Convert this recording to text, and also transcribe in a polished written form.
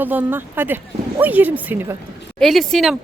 Salonuna hadi. O yerim seni ben. Elif Sinem.